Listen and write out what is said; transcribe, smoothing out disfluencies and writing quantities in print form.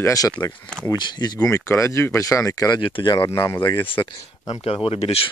Esetleg úgy, így gumikkal együtt, vagy felnikkel együtt, hogy eladnám az egészet. Nem kell horribilis.